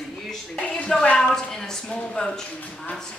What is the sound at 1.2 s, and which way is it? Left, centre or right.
Speech, centre.